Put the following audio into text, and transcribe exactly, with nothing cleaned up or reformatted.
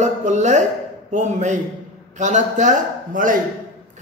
கொல்லை பொம்மை, கனத்த மழை.